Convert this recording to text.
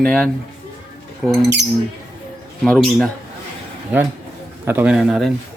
Na yan kung marumi na. Ayan. Katukin na natin.